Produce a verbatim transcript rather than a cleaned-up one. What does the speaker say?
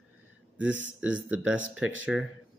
This is the best picture.